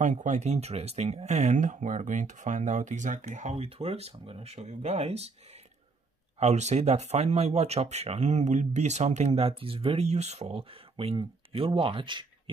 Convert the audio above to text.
Find quite interesting, and we are going to find out exactly how it works. I'm gonna show you guys. I will say that Find My Watch option will be something that is very useful when your watch